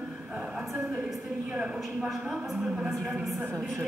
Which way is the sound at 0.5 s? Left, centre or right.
Right.